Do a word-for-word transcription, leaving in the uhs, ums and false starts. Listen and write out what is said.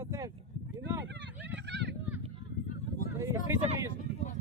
Центр. Не надо. Закрийся ближе.